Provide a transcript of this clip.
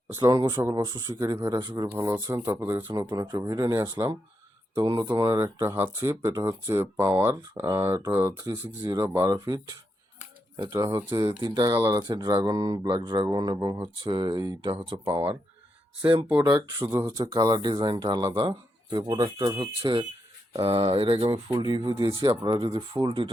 আসসালামু আলাইকুম সকল মৎস্য শিকারী ভাইরা, আশা করি ভালো আছেন। তো আপনাদের কাছে নতুন একটা ভিডিও নিয়ে আসলাম। তো উন্নত মানের একটা হাত ছিপ, এটা হচ্ছে পাওয়ার, এটা 360 12 ফিট। এটা হচ্ছে তিনটা কালার আছে, dragon, black dragon এবং হচ্ছে এইটা হচ্ছে পাওয়ার। সেম প্রোডাক্ট, শুধু হচ্ছে কালার ডিজাইনটা আলাদা। তো এই প্রোডাক্টটার হচ্ছে এর আগে আমি ফুল রিভিউ দিয়েছি, আপনারা যদি ফুল ডিটেলস।